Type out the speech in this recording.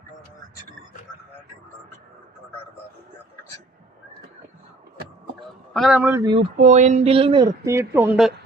അങ്ങനെ നമ്മളൊരു വ്യൂ പോയിന്റിൽ നിർത്തിയിട്ടുണ്ട്.